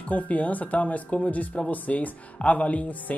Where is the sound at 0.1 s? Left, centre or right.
Left.